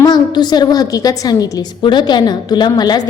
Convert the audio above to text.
मग तू सर्व हकीकत सांगितलीस. पुढं त्यानं तुला मलाच.